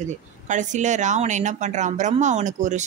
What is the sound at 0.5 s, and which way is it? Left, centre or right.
A woman's voice, right.